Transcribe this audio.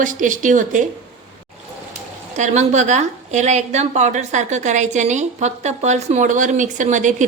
Tasty होते. तर मग बघा, याला एकदम पावडरसारखं करायचं नाही, फक्त पल्स मोडवर मिक्सरमध्ये.